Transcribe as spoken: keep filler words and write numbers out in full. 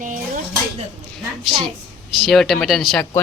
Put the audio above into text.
રોટલી. સેવ ટમેટાનું શાક.